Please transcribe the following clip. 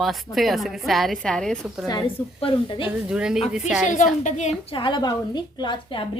మస్తు అసలు sari super. Sari super ఉంటది. అది చూడండి, ఇది అఫీషియల్ గా ఉంటది అండ్ చాలా బాగుంది క్లాత్ ఫ్యాబ్రిక్.